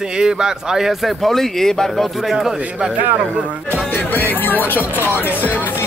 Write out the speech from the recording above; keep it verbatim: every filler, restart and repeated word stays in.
Everybody, all you have to say, police, everybody go through their cut. Everybody cut. Drop that bag, you want your target.